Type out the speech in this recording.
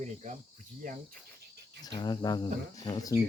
그러니까 부지양. 자, 나는 자,